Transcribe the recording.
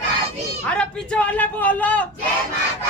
अरे पीछे वाले बोलो।